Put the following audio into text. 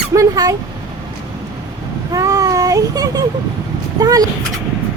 म्हण हाय हाय.